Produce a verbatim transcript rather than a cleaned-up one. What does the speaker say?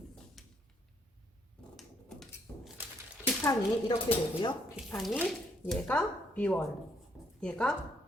뒷판이 이렇게 되고요. 뒷판이 얘가 비원, 얘가